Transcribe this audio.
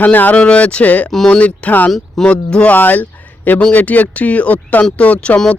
এখানে আরও রয়েছে মনির থান, মধ্য আইল এবং এটি একটি অত্যন্ত চমৎকার।